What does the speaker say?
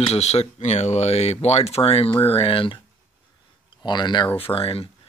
Use a wide frame rear end on a narrow frame.